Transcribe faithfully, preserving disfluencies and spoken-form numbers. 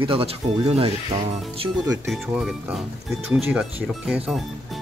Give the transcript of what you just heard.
여기다가 잠깐 올려놔야겠다. 친구들 되게 좋아하겠다. 둥지같이 이렇게 해서.